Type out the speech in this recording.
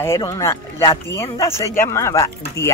La tienda se llamaba.